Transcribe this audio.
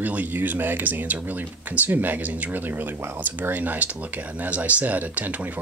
Really use magazines or really consume magazines really, really well. It's very nice to look at. And as I said, at 1024